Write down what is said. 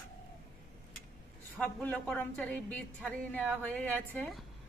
সবগুলো করমচারি বীজ ছাড়িয়ে নেওয়া হয়ে গেছে।